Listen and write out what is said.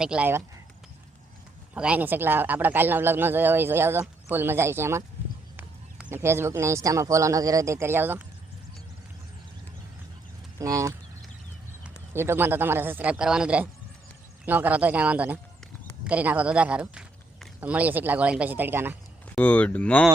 શેકલા આવ્યા. હવે કાંઈ નહીં, શેકલા આપણા કાલનો બ્લોગ ન જોયો હોય એ જોઈ આવજો, ફૂલ મજા આવી છે એમાં. ને ફેસબુક ને ઇન્સ્ટામાં ફોલો ન કર્યો હોય તે કરી આવજો. ને યુટ્યુબમાં તો તમારે સબસ્ક્રાઈબ કરવાનું જ રહે, ન કરો તો કાંઈ વાંધો નહીં, કરી નાખો તો વધારે સારું. તો મળીએ શીકલા ગોળીને પછી તડકાના. Good morning.